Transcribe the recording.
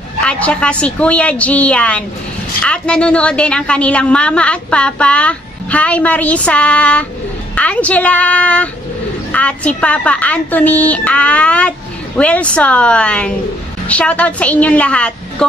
At saka si Kuya Gian. At nanonood din ang kanilang mama at papa. Hi Marisa, Angela, at si Papa Anthony at Wilson. Shout out sa inyong lahat.